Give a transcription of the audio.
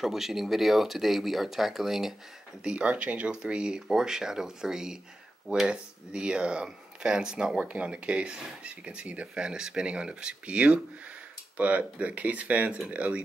Troubleshooting video. Today we are tackling the Archangel 3 or Shadow 3 with the fans not working on the case. As you can see, the fan is spinning on the CPU, but the case fans and the